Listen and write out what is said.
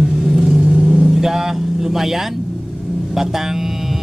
Sudah lumayan batang.